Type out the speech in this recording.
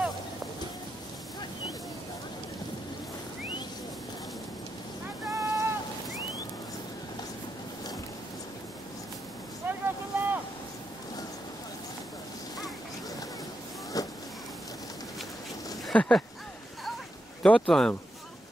Toto.